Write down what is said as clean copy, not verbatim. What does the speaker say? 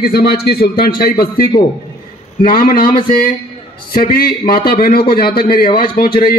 समाज की सुल्तानशाही बस्ती को नाम नाम से सभी माता बहनों को जहां तक मेरी आवाज पहुंच रही।